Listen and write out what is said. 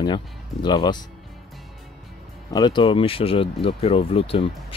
Dla Was. Ale to myślę, że dopiero w lutym.